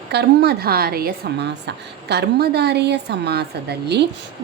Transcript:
ಕರ್ಮಧಾರೆಯ ಸಮಾಸ. ಕರ್ಮಧಾರೆಯ ಸಮಾಸದಲ್ಲಿ.